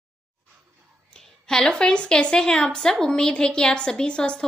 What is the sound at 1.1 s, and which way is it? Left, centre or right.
A woman's voice, centre.